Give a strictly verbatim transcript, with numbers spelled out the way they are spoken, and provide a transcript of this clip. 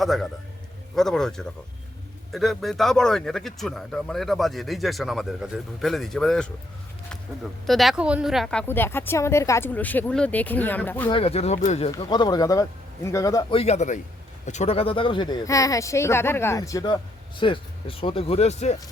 গাঁদা গাঁদা কত বড় হয়েছে দেখো। এটা তা বড় হয়নি, এটা কিচ্ছু না, এটা মানে এটা বাজে রিজেকশন আমাদের কাছে ফেলে দিচ্ছি। এবারে এসো। তো দেখো বন্ধুরা, কাকু দেখাচ্ছে আমাদের গাছগুলো, সেগুলো দেখে নি আমরা। ফুল হয়ে গেছে, এটা সব হয়েছে। কত বড় গাঁদা গাছ, ইনকা গাঁদা, ওই গাঁদাটাই ছোট গাঁদা দেখো সেটাই। হ্যাঁ হ্যাঁ, সেই গাঁদার গাছ। এটা শেষ, শোতে ঘুরে এসছে।